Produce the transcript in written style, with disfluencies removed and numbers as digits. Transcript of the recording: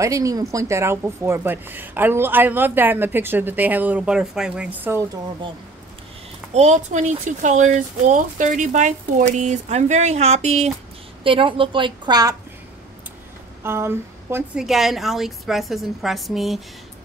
I didn't even point that out before, but I love that in the picture that they have a little butterfly wings. So adorable. All 22 colors, all 30 by 40s. I'm very happy. They don't look like crap. Once again, AliExpress has impressed me.